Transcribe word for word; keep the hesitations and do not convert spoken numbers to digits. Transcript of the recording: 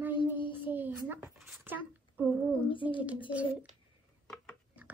枚目せーの、じゃん。おお、水木中。